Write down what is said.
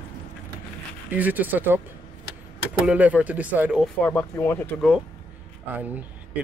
Easy to set up. You pull the lever to decide how far back you want it to go, and it